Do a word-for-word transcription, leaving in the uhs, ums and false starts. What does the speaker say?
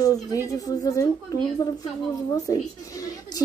Meus vídeos, fui fazendo tudo para vocês.